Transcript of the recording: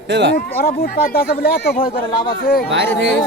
ওরা বুট পাত আছে বলে এত ভয় করে লাভ আছে? বাইরে থেকে।